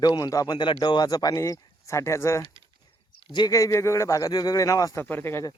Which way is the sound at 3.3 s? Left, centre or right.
Left.